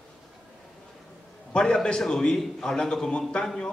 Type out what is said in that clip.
Varias veces lo vi hablando con Montaño.